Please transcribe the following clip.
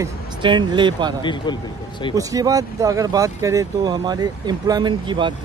Stand ले पा रहा। बिल्कुल बिल्कुल सही। उसके बाद अगर बात करें तो हमारे एम्प्लॉयमेंट की बात।